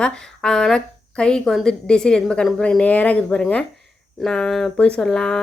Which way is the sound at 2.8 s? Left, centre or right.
Left.